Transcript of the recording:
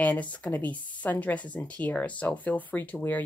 And it's going to be sundresses and tiaras. So feel free to wear